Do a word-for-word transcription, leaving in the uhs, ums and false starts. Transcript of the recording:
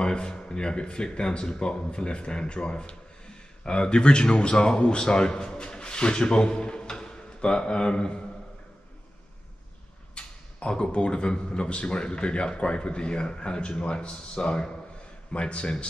And you have it flicked down to the bottom for left-hand drive. Uh, the originals are also switchable, but um, I got bored of them and obviously wanted to do the upgrade with the uh, halogen lights, so made sense.